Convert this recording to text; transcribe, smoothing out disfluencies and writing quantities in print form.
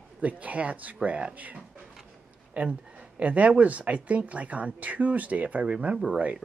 The cat scratch. And that was, I think, like on Tuesday, if I remember right.